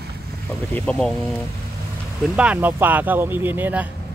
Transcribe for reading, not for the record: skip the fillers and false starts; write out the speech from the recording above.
วิถีประมง พื้นบ้านมาฝากครับผม EP นี้นะ